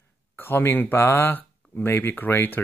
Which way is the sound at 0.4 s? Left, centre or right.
Left.